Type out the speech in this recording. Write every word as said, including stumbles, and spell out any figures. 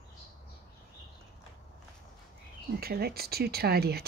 Okay, that's too tidy. I